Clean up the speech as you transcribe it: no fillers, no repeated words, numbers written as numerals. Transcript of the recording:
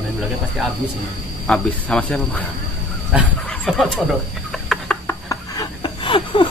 Minggu lagi pasti habis ini. Habis sama siapa, Bang? Sama codot.